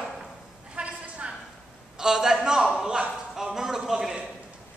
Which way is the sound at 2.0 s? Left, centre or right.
Centre.